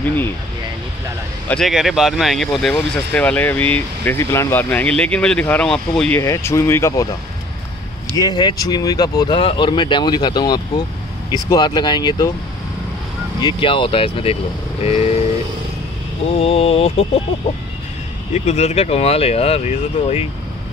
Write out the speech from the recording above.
अभी नहीं है। अभी है नहीं, फिलहाल आ जाएंगे। अच्छा, ये कह रहे बाद में आएंगे पौधे, वो भी सस्ते वाले, अभी देसी प्लांट बाद में आएंगे। लेकिन मैं जो दिखा रहा हूँ आपको वो ये है छुई मुई का पौधा। ये है छुई मुई का पौधा और मैं डेमो दिखाता हूँ आपको। इसको हाथ लगाएंगे तो ये क्या होता है इसमें देख लो। ओ ये कुदरत का कमाल है यार, ये तो भाई।